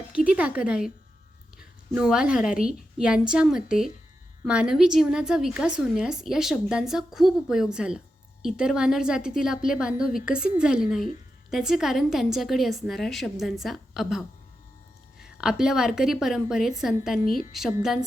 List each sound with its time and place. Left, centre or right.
0.3 s a woman's voice: centre
15.4 s a woman's voice: centre
17.2 s a woman's voice: left
17.5 s a woman's voice: centre